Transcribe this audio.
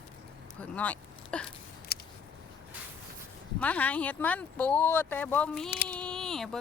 เผิ้งน้อย มาหาเห็ดมันปูแต่บ่มี